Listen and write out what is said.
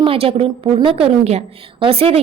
माझ्याकडून पूर्ण करून घ्या असे.